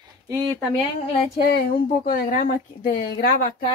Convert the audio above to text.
Y también le eché un poco de grava acá.